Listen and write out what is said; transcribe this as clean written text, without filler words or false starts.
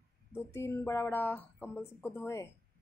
दो तीन बड़ा बड़ा कंबल सबको धोए।